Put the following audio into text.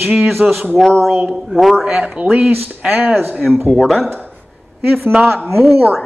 Jesus world were at least as important, if not more.